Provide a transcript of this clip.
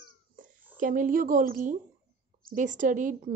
Camillo Golgi, they studied